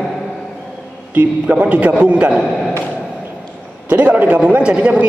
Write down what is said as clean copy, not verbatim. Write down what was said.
Digabungkan. Jadi kalau digabungkan jadinya begini.